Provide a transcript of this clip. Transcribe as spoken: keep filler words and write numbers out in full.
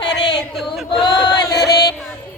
રે તું બોલ રે.